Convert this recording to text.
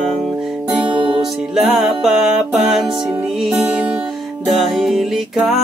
Di ko sila papansinin dahil ikaw.